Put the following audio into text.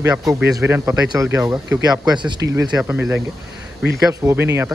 भी आपको base variant पता ही चल गया होगा, क्योंकि आपको ऐसे स्टील व्हील्स यहाँ पे मिल जाएंगे, व्हील कैप्स वो भी नहीं आता।